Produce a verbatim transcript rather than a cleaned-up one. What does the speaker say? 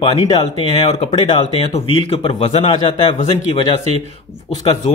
पानी डालते हैं और कपड़े डालते हैं तो व्हील के ऊपर वजन आ जाता है, वजन की वजह से उसका जोर।